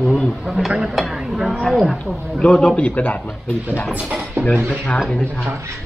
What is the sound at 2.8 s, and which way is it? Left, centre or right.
Speech, left.